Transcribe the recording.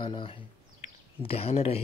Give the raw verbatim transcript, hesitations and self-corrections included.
है। ध्यान रहे।